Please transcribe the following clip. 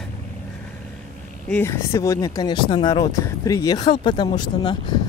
И сегодня, конечно, народ приехал, потому что на